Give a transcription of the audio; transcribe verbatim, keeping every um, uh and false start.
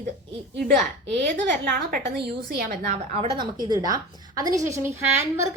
ഇത് ഇ- ഇടുക. ഏത് വിരലാണോ പെട്ടെന്ന് യൂസ് ചെയ്യാൻ പറ്റുന്നത് അവ- അവിടെ നമുക്ക് ഇത് ഇടാം. അതിനുശേഷം ഈ ഹാൻഡ് വർക്ക്.